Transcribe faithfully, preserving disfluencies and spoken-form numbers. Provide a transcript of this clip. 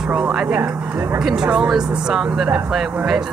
Control. I think Control is the song that I play where I just